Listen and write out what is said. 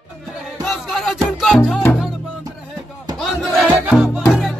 रोजगार जिनको झारखंड बंद रहेगा, बंद रहेगा।